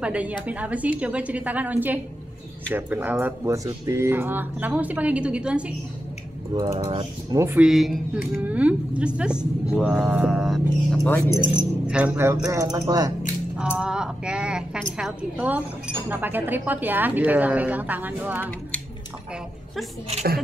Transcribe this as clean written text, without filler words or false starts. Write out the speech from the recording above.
Pada nyiapin apa sih? Coba ceritakan, Once. Siapin alat buat syuting. Oh, kenapa mesti pakai gitu-gituan sih? Buat moving. Terus terus? Buat apa lagi ya? Handheldnya enak lah. Oh, oke. Handheld itu nggak pakai tripod ya, dipegang-pegang tangan doang. Oke. Terus.